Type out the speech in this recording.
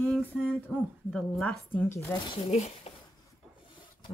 And oh, the last thing is actually